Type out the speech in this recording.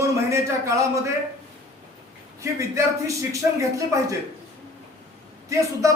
2 महिन्याच्या काळामध्ये ही विद्यार्थी शिक्षण घेतले पाहिजे, ते सुद्धा.